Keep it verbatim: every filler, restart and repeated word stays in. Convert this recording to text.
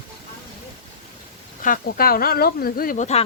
คักกว่าเก่าเนาะลบมันคือสิบ่ทาง